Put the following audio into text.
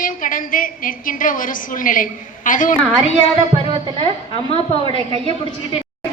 கடந்து நிற்கின்ற ஒரு சூழ்நிலை. அதுவும் அறியாத பருவத்தில் அம்மா அப்பாவோட கையை பிடிச்சிக்கிட்டு.